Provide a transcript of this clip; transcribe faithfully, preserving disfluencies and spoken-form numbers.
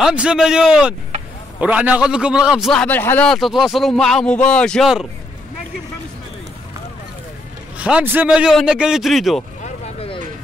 خمسة مليون، وراح ناخذ لكم رقم صاحب الحلال تتواصلون معه مباشر. خمسة مليون. خمسة مليون نقل اللي تريده. أربعة ملايين.